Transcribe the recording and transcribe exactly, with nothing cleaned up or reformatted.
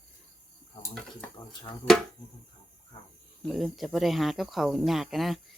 ทำให้กินตอนเช้าด้วยไม่ต้องทำกับข้าว มื้ออื่นจะบ่ได้หากับข้าวยากนะ